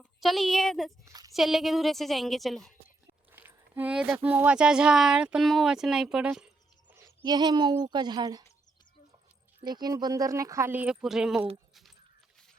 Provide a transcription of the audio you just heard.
चलो, ये चले के धुरे से जाएंगे. चलो. हे देख, मोवाचा झाड, पण मोवाचं नाही पडत. ये है मऊ का झाड़, लेकिन बंदर ने खा लिए पूरे मऊ.